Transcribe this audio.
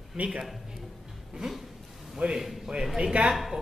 Mica. Muy bien, pues Mica.